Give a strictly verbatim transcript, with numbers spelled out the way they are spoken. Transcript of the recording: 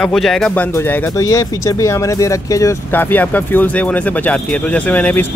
अब हो जाएगा, बंद हो जाएगा। तो ये फीचर भी यहाँ मैंने दे रखी है जो काफ़ी आपका फ्यूल सेव होने से बचाती है। तो जैसे मैंने अभी इसको